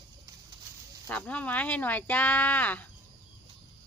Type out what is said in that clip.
สับหน่อไม้ให้หน่อยจ้า